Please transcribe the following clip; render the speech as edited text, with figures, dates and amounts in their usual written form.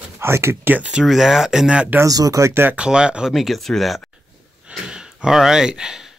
I could get through that, and that does look like that collapse. Let me get through that. All right.